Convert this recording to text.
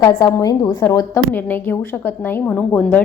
मेंदू सर्वोत्तम निर्णय घेऊ शकत नाही, म्हणून गोंधळ.